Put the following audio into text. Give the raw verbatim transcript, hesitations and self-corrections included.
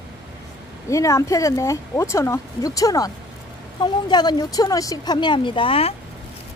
얘는 안 펴졌네. 오천 원, 육천 원. 홍공작은 육천 원씩 판매합니다.